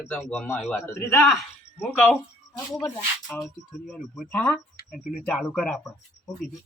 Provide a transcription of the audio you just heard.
તો ગામમાં આવી વાત જ. ભત્રીજા, હું કહું? હા પોપટભા. હવે તું થોડી વાર ઊભો થા અને પેલું ચાલુ કર આપણે. શું કીધું?